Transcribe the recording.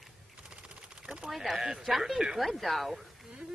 Good boy, though. He's jumping good, though.